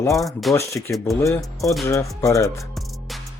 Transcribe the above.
Дощики були, отже, вперед.